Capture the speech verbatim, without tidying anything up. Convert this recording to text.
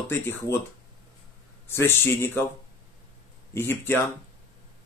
Вот этих вот священников египтян.